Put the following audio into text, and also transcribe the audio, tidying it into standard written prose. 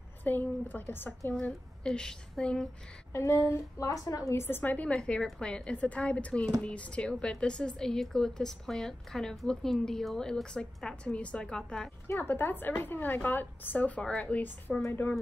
thing with like a succulent-ish thing. And then last but not least, this might be my favorite plant. It's a tie between these two, but this is a eucalyptus plant kind of looking deal. It looks like that to me, so I got that. Yeah, but that's everything that I got so far, at least for my dorm.